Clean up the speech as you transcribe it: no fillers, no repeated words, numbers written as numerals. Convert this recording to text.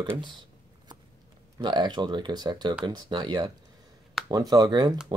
Tokens. Not actual Dracossack tokens, not yet. 1 Felgrand, 1